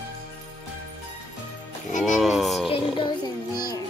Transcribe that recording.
And then the string goes in there.